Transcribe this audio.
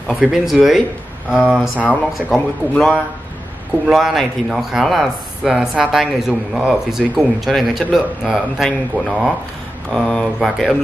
Ở phía bên dưới sáo nó sẽ có một cái cụm loa. Cụm loa này thì nó khá là xa tai người dùng, nó ở phía dưới cùng, cho nên cái chất lượng âm thanh của nó và cái âm.